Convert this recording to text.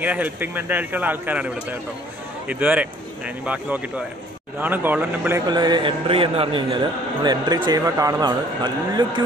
ഭയങ്കര ഹെൽപ്പിംഗ് മെൻറ്റാലിറ്റിയുള്ള ആൾക്കാരാണ് ഇവിടുത്തെ കേട്ടോ. ഇതുവരെ ഞാൻ ബാക്കി നോക്കിയിട്ട് പറയാം. ഇതാണ് ഗോൾഡൻ ടെമ്പിളേക്കുള്ള ഒരു എൻട്രി എന്ന് പറഞ്ഞു കഴിഞ്ഞാൽ നമ്മൾ എൻട്രി ചെയ്യുമ്പോൾ കാണുന്നതാണ്. നല്ല ക്യൂ.